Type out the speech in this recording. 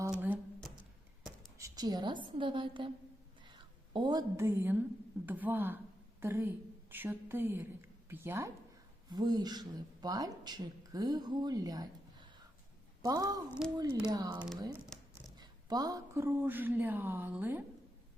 Ще раз давайте. 1, 2, 3, 4, 5. Вийшли пальчики гулять. Погуляли, покружляли.